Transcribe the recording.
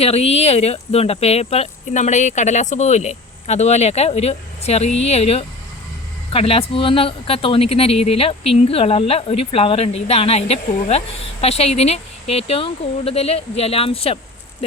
ചെറിയൊരു ഇതുണ്ട്, പേപ്പർ, നമ്മുടെ ഈ കടലാസ് പൂവില്ലേ, അതുപോലെയൊക്കെ ഒരു ചെറിയൊരു കടലാസ് പൂവെന്നൊക്കെ തോന്നിക്കുന്ന രീതിയിൽ പിങ്ക് കളറിൽ ഒരു ഫ്ലവർ ഉണ്ട്. ഇതാണ് അതിന്റെ പൂവ്. പക്ഷേ ഇതിന് ഏറ്റവും കൂടുതൽ ജലാംശം.